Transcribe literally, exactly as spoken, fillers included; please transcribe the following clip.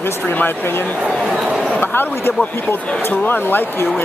History, in my opinion. But how do we get more people to run like you?